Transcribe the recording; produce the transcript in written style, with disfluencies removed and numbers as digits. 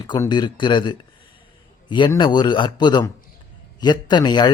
கொண்டிருக்கிறது. என்ன ஒரு அற்புதம்! எத்தனை.